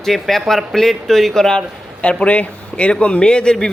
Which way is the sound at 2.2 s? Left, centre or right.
Left.